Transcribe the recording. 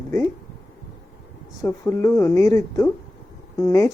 ಇದ್ವಿ. So full ನೀರಿತ್ತು. Nature.